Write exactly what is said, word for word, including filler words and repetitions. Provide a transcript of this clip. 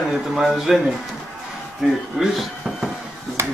Это моя Женя. Ты видишь?